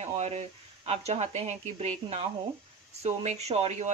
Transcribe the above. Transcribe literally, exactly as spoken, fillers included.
और आप चाहते हैं कि ब्रेक ना हो। So make sure you.